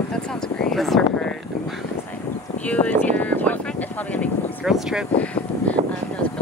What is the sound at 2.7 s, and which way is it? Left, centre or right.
Speech, centre.